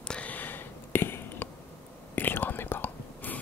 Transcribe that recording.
Et il y aura mes parents.